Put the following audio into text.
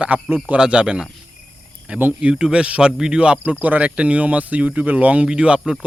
Upload করা যাবে না। এবং ইউটিউবে short video upload করার একটা নিয়ম আছে, ইউটিউবে long video upload.